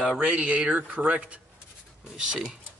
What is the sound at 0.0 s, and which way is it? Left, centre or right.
Speech, centre.